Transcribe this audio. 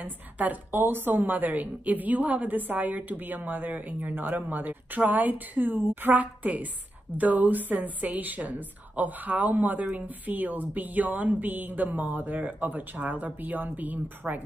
That's also mothering. If you have a desire to be a mother and you're not a mother, try to practice those sensations of how mothering feels beyond being the mother of a child or beyond being pregnant.